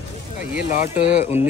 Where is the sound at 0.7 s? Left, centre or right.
Left.